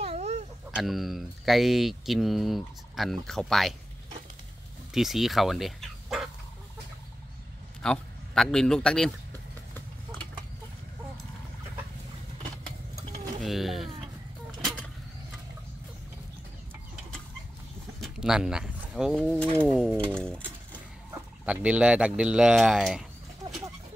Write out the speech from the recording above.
อันไก่กินอันข้าวปาย ที่สีข้าวอันเด้ เอา ตักดินลูก ตักดิน เออ นั่นนะ โอ้ ตักดินเลย ตักดินเลย